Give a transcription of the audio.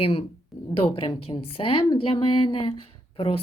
Добрим кінцем для мене. Про